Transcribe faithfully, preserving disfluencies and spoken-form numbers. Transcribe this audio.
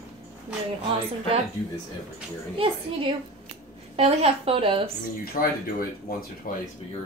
You're doing an awesome job. I kinda do this every year anyway. Yes, you do. I only have photos. I mean, you tried to do it once or twice, but you're.